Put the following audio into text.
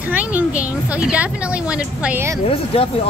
Timing game, so he definitely wanted to play it. Yeah, this is definitely